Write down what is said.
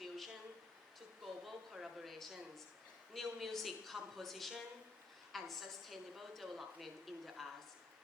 Contribution to global collaborations, new music composition, and sustainable development in the arts.